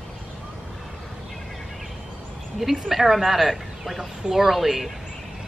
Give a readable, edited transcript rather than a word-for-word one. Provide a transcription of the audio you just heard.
I'm getting some aromatic, like a florally.